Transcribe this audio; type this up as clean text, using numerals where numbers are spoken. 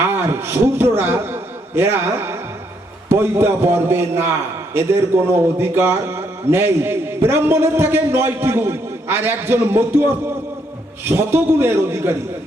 আর শূদ্ররা এরা পৈতা পড়বে না, এদের কোনো অধিকার নেই। ব্রাহ্মণের থাকে 9টি গুণ, আর একজন মতুয়া শতগুণের অধিকারী।